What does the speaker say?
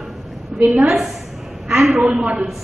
Winners and role models.